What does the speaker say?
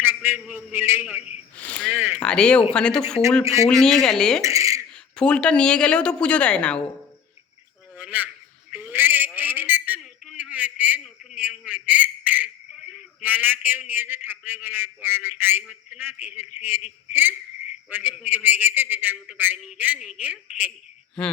ঠাকুরের ভোগ দিলেই হয়। আরে ওখানে তো ফুল ফুল নিয়ে গেলে, ফুলটা নিয়ে গেলেও তো পুজো দেয় না ও। না, এই দিন একটা নতুন হয়েছে, নতুন নিয়ম হয়েছে, মালা কেউ নিয়েছে ঠাকুরের গলায় পরানোর টাইম হচ্ছে না, কিছু ছুঁয়ে দিচ্ছে, বলছে পুজো হয়ে গেছে, যে যার মতো বাড়ি নিয়ে যা, নিয়ে গিয়ে খেয়ে নিস।